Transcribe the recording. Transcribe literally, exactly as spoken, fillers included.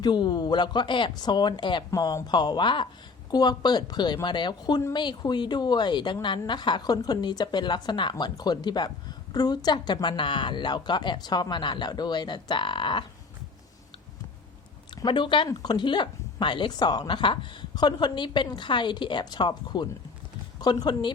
อยู่แล้วก็แอบซ่อนแอบมองเพราะว่ากลัวเปิดเผยมาแล้วคุณไม่คุยด้วย ดังนั้นนะคะ คนคนนี้จะเป็นลักษณะเหมือนคนที่แบบรู้จักกันมานาน แล้วก็แอบชอบมานานแล้วด้วยนะจ๊ะ มาดูกันคนที่เลือกหมายเลขสองนะคะ คนคนนี้เป็นใครที่แอบชอบคุณ คนคนนี้